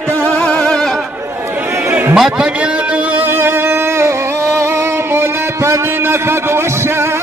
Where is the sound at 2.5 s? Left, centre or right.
Centre.